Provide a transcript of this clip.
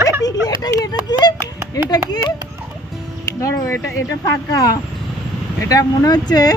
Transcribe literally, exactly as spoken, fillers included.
এটা এটা কি, এটা কি? ধরো এটা, এটা ফাঁকা, এটা মনে হচ্ছে।